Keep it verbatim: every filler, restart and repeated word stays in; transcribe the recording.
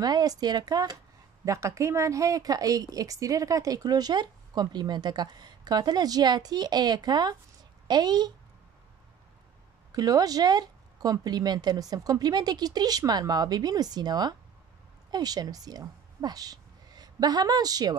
ئەستێرەکە دەقەکەیمان هەیە کە exterior کاتە A closure complement ەکە. کەواتە لە جیاتی A یەکە A closure complement ە نووسم. Complement ێکی تریشمان ماوە بێ بینووسینەوە، ئەویشە نووسینەوە. باش، بە هەمان شێوە.